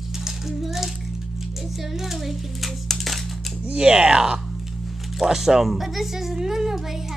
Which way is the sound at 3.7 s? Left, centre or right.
Right.